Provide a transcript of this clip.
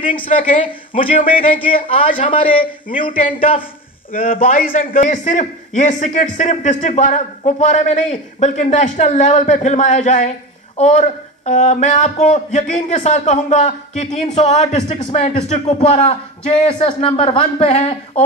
Readings रखें। मुझे उम्मीद है कि आज हमारे mute and deaf boys and girls, ये स्किट सिर्फ डिस्ट्रिक्ट कुपवाड़ा में नहीं बल्कि नेशनल लेवल पे फिल्माया जाए। और मैं आपको यकीन के साथ कहूंगा कि 308 डिस्ट्रिक्ट्स में district Kupwara JSS number 1 पे है।